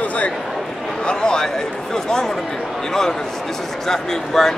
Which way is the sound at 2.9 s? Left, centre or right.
Centre.